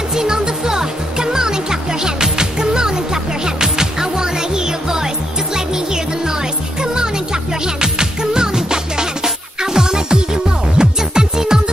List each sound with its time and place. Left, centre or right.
0.1 s music: right
6.8 s music: right